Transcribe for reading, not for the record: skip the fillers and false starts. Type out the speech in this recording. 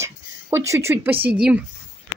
Хоть чуть-чуть посидим.